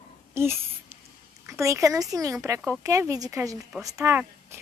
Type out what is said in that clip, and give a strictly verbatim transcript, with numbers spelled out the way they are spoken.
E clica no sininho para qualquer vídeo que a gente postar.